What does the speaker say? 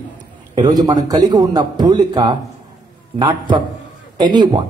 ఈరోజు మనం కలిగి ఉన్న పోలిక not from any one.